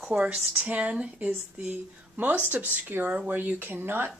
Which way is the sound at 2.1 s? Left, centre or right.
Right.